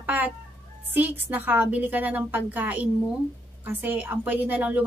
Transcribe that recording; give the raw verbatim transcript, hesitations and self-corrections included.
Dapat six, nakabili ka na ng pagkain mo. Kasi ang pwede na lang lumabas